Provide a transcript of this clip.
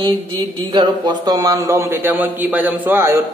যি দীঘ আৰু প্ৰস্থ মান ল'ম, তেতিয়া মই কি পাই যাম চোৱা, আয়ত।